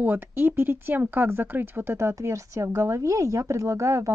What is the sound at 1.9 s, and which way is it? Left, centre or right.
Speech, right.